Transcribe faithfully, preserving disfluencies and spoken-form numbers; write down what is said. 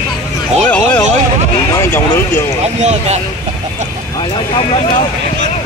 Ủi ủi ủi. Mấy trong nước vô. Rồi lên không lên không.